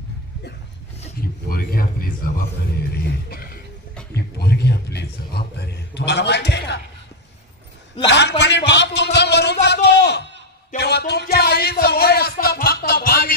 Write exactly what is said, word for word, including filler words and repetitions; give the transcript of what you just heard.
ही पोरगी आपली जबाबदारी आहे रे, ही पोरगी आपली जबाबदारी आहे. तुम्हाला माहिती आहे का, लहानपणी बाप तुमचा मरून जातो तेव्हा तुमच्या आईचं वय असतं फक्त बावीस.